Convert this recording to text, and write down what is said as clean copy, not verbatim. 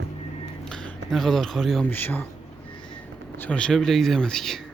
Ne kadar kar yağmış ya. Çarşıya bile gidemedik.